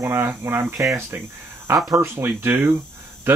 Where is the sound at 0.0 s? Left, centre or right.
Right.